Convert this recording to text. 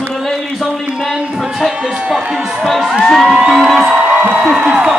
For the ladies, only men, protect this fucking space. You should have been doing this for 50 fucking